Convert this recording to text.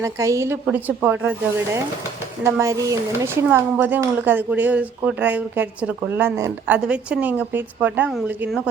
கையில் பிடிச்சி போடுறத விட இந்த மாதிரி இந்த மிஷின் வாங்கும்போதே உங்களுக்கு அது கூடயே ஒரு ஸ்க்ரூ ட்ரைவர் கிடச்சிருக்கும்ல, அதை வச்சு நீங்கள் ப்ளீட்ஸ் போட்டால் உங்களுக்கு இன்னும்.